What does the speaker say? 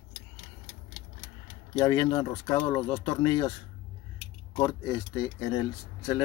Ya habiendo enroscado los dos tornillos en el